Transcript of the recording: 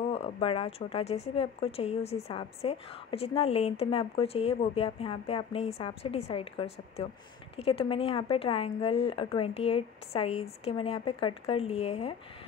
बड़ा छोटा जैसे भी आपको चाहिए उस हिसाब से, और जितना लेंथ में आपको चाहिए वो भी आप यहाँ पे अपने हिसाब से डिसाइड कर सकते हो। ठीक है, तो मैंने यहाँ पे ट्रायंगल 28 साइज़ के मैंने यहाँ पे कट कर लिए हैं।